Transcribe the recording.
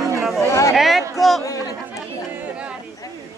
Ecco.